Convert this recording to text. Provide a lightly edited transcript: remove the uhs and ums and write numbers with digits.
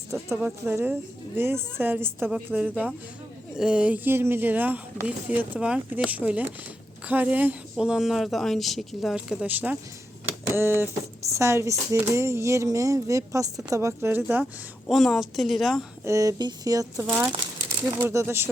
Tabakları ve servis tabakları da 20 lira bir fiyatı var. Bir de şöyle kare olanlar da aynı şekilde arkadaşlar. Servisleri 20 ve pasta tabakları da 16 lira bir fiyatı var. Ve burada da şöyle.